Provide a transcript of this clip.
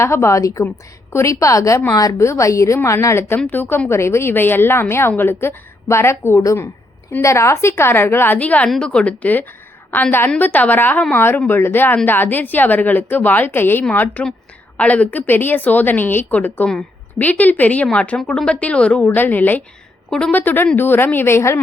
பாதிக்கும். குறிப்பாக மார்பு, வயிறு, மன அழுத்தம், தூக்கம் குறைவு இவை எல்லாமே அவங்களுக்கு வரக்கூடும். இந்த ராசிக்காரர்கள் அதிக அன்பு கொடுத்து அந்த அன்பு தவறாக மாறும் பொழுது அந்த அதிர்ச்சி அவர்களுக்கு வாழ்க்கையை மாற்றும் அளவுக்கு பெரிய சோதனையை கொடுக்கும். வீட்டில் பெரிய மாற்றம், குடும்பத்தில் ஒரு உடல்நிலை, குடும்பத்துடன் தூரம் இவைகள்.